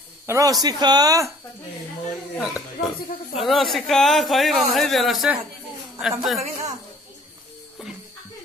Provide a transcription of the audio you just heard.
Rosika. Rosika khoi ron hai ve ro se.